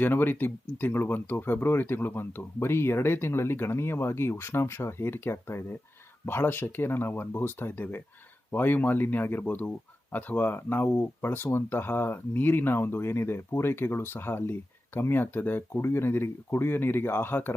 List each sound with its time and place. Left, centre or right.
0.0 s speech: left